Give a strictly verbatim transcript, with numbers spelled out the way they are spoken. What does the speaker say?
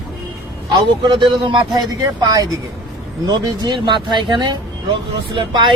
আবু বকর রাদিয়াল্লাহু মাথা এদিকে, পা এদিকে। নবীজির মাথা এখানে, রসুলের পা।